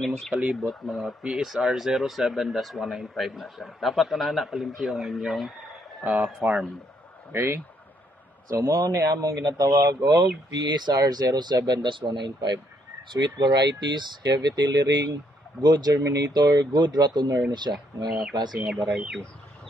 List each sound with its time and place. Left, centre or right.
0.6 s speech: centre
7.3 s speech: right
9.0 s a man's voice: right
10.0 s speech: right
15.6 s speech: right
18.6 s speech: centre